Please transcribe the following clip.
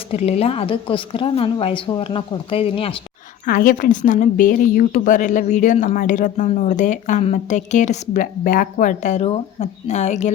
ಇರಲಿಲ್ಲ. ಅದಕ್ಕೋಸ್ಕರ ನಾನು ವಾಯ್ಸ್ ಓವರ್ನ ಕೊಡ್ತಾಯಿದ್ದೀನಿ ಅಷ್ಟೆ. ಹಾಗೆ ಫ್ರೆಂಡ್ಸ್, ನಾನು ಬೇರೆ ಯೂಟ್ಯೂಬರೆಲ್ಲ ವೀಡಿಯೋನ ಮಾಡಿರೋದನ್ನ ನೋಡಿದೆ. ಮತ್ತು KRS back water ಮತ್ತು.